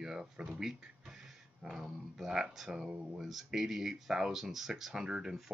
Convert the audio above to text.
For the week. That was 88,600.